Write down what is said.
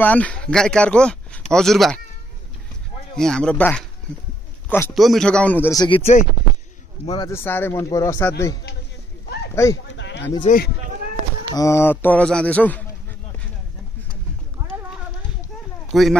गायकारको हजुरबा यहाँ हाम्रो बा कस्तो मिठो गाउनु हुँदो रहेछ गीत चाहिँ, मलाई चाहिँ साह्रै मन पर्यो असाध्यै है। हामी चाहिँ तल जाँदैछौँ। कोही।